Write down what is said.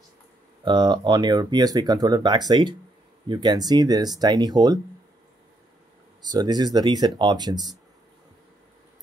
On your PS5 controller backside, you can see this tiny hole. So this is the reset options.